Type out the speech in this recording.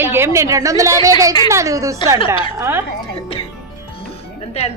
Game నేను 250 అయితే నాది చూస్తాంట. అంతే.